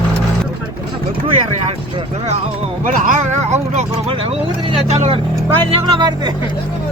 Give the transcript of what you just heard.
બધું યાર યાર, તમે આવો, ભલે આવું ન કરો, ભલે હું ઉતરી જાય. ચાલો, બહાર નીકળો બહાર.